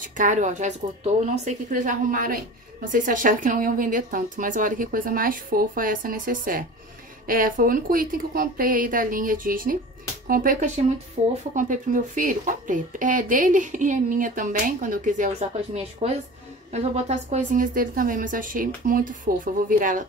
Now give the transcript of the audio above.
Cara, ó, já esgotou, não sei o que que eles arrumaram aí. Não sei se acharam que não iam vender tanto, mas olha que coisa mais fofa essa necessaire. É, foi o único item que eu comprei aí da linha Disney. Comprei porque achei muito fofo, comprei pro meu filho, comprei. É dele e é minha também, quando eu quiser usar com as minhas coisas. Mas vou botar as coisinhas dele também, mas eu achei muito fofo. Eu vou virar ela.